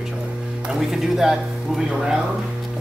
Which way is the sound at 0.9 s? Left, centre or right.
Centre.